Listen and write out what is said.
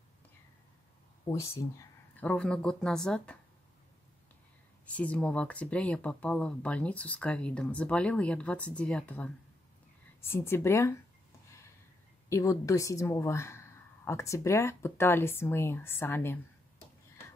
Осень. Ровно год назад, 7 октября, я попала в больницу с ковидом. Заболела я 29 сентября. И вот до 7 октября пытались мы сами.